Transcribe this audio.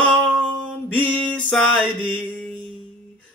None beside thee.